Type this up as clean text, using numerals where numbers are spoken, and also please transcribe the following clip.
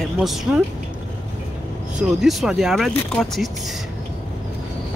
Mushroom. So this one, they already cut it.